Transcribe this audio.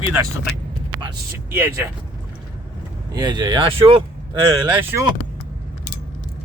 Widać tutaj, patrzcie, jedzie. Jedzie Jasiu, Lesiu.